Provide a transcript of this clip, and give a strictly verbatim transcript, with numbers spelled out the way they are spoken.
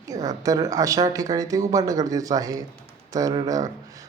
तर अशा ठिकाणी ते उभारणं गरजेचं आहे. तर.